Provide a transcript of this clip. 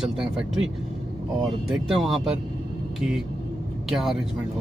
चलते हैं फैक्ट्री और देखते हैं वहाँ पर कि क्या अरेंजमेंट हो।